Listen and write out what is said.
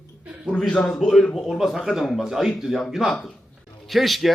Bunu vicdanınız bu öyle bu olmaz, hakikaten olmaz. Ayıptır ya, günahtır. Keşke.